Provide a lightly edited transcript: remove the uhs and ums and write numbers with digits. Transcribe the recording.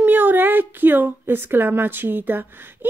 Mio orecchio! Esclama Cita.